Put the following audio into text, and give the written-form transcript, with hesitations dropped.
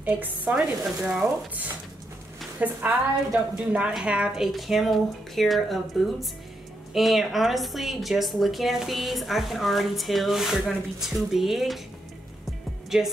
Excited about, because I do not have a camel pair of boots, and honestly, just looking at these, I can already tell they're gonna be too big. Just